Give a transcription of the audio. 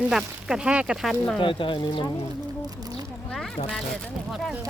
แบบกระแทกกระทันมา ใช่ใช่นี่มัน มาเดี๋ยวต้องหอดเครื่อง